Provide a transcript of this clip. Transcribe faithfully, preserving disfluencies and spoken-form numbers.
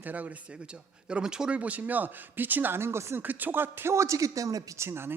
되라 그랬어요. 그죠? 여러분, 초를 보시면 빛이 나는 것은 그 초가 태워지기 때문에 빛이 나는.